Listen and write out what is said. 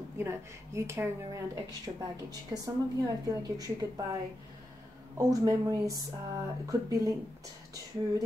You know, you carrying around extra baggage. Because some of you, I feel like you're triggered by old memories. It could be linked to